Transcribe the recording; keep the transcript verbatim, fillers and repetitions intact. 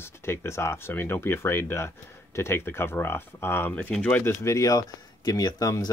To take this off. So I mean, don't be afraid to, to take the cover off. Um, if you enjoyed this video, give me a thumbs